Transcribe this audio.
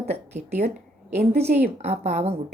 കെട്ടിയോൻ. എന്തു ചെയ്യും ആ പാവം കുട്ടി.